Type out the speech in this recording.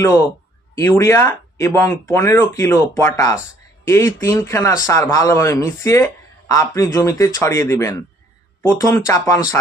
Kilo urea এবং 15 kilo potash, এই তিনখানা সার ভালোভাবে মিশিয়ে আপনি জমিতে ছড়িয়ে দিবেন প্রথম চাপান সার।